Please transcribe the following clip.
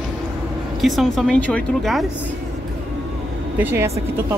Aqui são somente 8 lugares. Deixei essa aqui totalmente.